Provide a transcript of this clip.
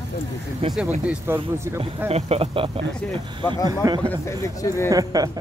Busy, busy, wag niyo istorbo si Kapitan. Kasi baka pag nasa election eh.